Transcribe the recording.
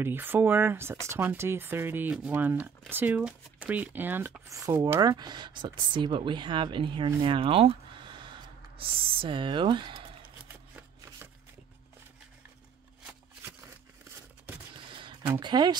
34. So that's 20, 30, 1, 2, 3, and 4. So let's see what we have in here now. So, okay,